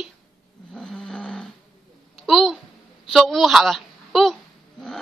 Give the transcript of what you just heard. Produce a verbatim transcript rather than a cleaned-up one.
呜，说呜好了，呜。